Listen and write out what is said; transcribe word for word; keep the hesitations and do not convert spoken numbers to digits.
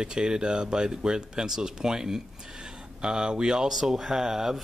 Indicated uh, by the, where the pencil is pointing. Uh, we also have